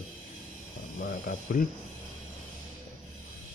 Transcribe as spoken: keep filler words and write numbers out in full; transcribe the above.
Sama kabel.